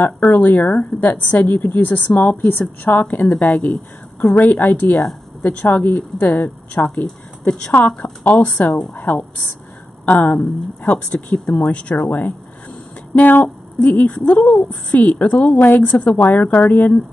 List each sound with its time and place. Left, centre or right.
0.0 s a woman's voice: left
7.9 s speech: left
8.3 s a woman's voice: left